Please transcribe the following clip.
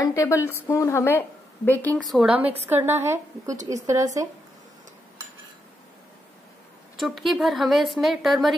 1 table spoon हमें baking soda mix करना है, कुछ इस तरह से। चुटकी भर हमें इसमें टर्मरिक।